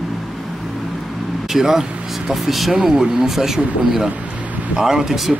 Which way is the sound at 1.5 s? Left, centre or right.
Centre.